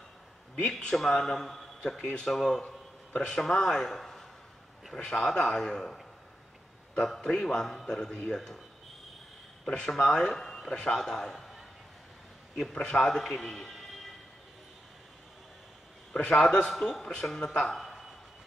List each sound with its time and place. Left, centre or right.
0.6 s a man's voice: centre
2.2 s a man's voice: centre
9.8 s a man's voice: centre
12.7 s a man's voice: centre
16.1 s a man's voice: centre
17.8 s a sound: centre